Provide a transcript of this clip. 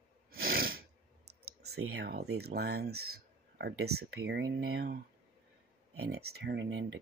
See how all these lines are disappearing now? And it's turning into